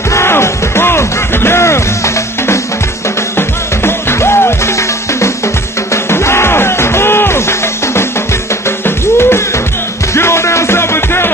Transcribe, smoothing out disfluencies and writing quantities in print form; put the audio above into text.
Yeah. Get on down south and tell.